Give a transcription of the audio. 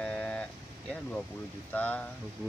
Ya 20 juta. 20.